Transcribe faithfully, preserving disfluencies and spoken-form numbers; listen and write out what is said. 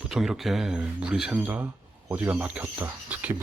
보통 이렇게 물이 샌다, 어디가 막혔다, 특히.